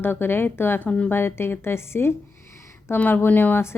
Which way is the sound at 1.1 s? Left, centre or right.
Left.